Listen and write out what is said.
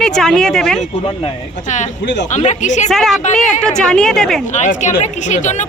জানিয়ে দেবেন। হ্যাঁ, আমরা কিসের স্যার, আপনি একটু জানিয়ে দেবেন। আজকে আমরা কিসের জন্য?